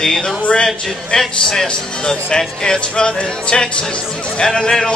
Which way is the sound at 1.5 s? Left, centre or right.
Centre.